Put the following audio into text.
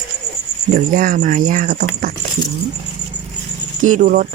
เดี๋ยวหญ้ามาหญ้าก็ต้องตัดทิ้ง กี้ดูรถ